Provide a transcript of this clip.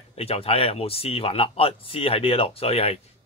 你就睇下有冇 C 份啦。啊，C 喺呢一度，所以係。